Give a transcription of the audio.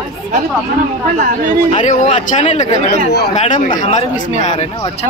अरे, वो अच्छा नहीं लग रहा मैडम, मैडम, हमारे भी इसमें आ रहा है ना, अच्छा।